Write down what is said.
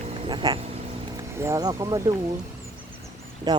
นะคะ เดี๋ยวเราก็มาดู ดอก